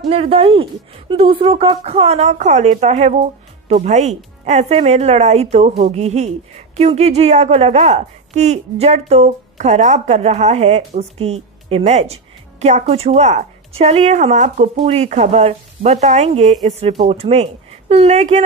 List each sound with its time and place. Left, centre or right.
0.1 s speech: right